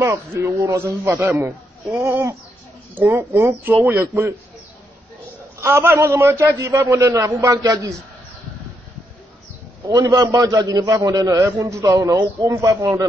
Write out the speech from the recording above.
Máa fi owó ránṣẹ́ sí Fatai mọ́, kò ń sọ owó yẹn pé àbáyé wọ́n sọ máa charge ₦500 fún bank charges. Wọ́n ní bank charge ní ₦500, ẹ fún 2,000, ó mú 500.